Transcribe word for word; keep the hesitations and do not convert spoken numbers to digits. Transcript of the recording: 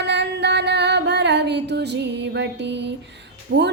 आनंदान भरावी तुझी वटी.